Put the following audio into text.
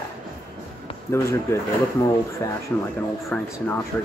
Those are good. They look more old-fashioned, like an old Frank Sinatra.